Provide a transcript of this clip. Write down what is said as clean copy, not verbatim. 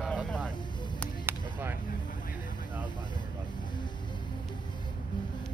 That's fine. That's fine. No, that's fine. Don't worry about it.